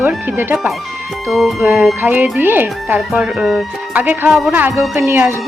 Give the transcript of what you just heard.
ওর খিদেটা পায়। তো খাইয়ে দিয়ে তারপর আগে খাওয়াবো না, আগে ওকে নিয়ে আসবো।